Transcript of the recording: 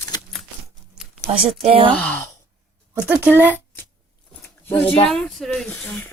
맛있대요? 어떻길래? 먹어봐. 휴지랑 쓰레기장.